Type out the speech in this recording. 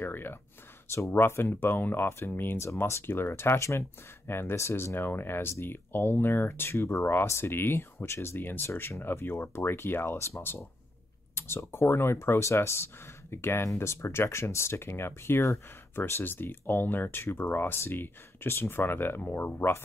Area. So roughened bone often means a muscular attachment, and this is known as the ulnar tuberosity, which is the insertion of your brachialis muscle. So coronoid process, again, this projection sticking up here versus the ulnar tuberosity just in front of it, more rough.